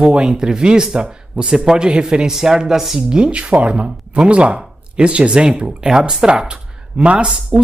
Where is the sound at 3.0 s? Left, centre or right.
Right.